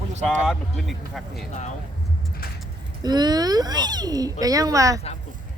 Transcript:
ปาดเมื่อคืนนี่คือคักเท เอ้ยก็ยังว่า 3 ทุ่ม